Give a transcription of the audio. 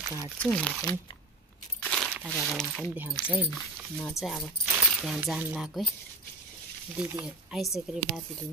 काट्छु, उहाँ पनि तपाईँहरूलाई उहाँको पनि देखाउँछु है। म चाहिँ अब त्यहाँ जानु लाग्यो है। दिदीहरू आइसकेर बाती।